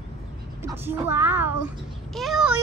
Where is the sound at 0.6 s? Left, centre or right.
Centre.